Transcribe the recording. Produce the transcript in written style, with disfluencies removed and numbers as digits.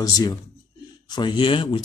0. From here, we